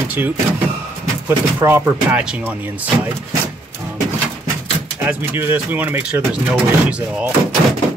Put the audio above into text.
To put the proper patching on the inside. As we do this, we want to make sure there's no issues at all.